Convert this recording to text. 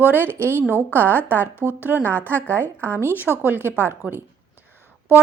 এই নৌকা তার পুত্র না থাকায় আমি সকলকে পার করি।